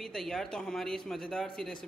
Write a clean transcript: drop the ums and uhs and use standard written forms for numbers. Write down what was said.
तैयार। तो हमारी इस मज़ेदार सी रेसिपी।